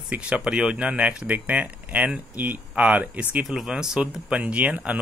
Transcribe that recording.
शिक्षा परियोजना। नेक्स्ट देखते हैं NER, इसकी फुल फॉर्म शुद्ध पंजीयन।